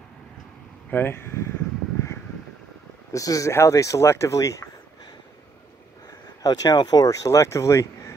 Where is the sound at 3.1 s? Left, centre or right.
Left.